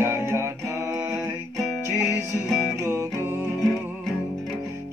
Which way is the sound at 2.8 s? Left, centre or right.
Right.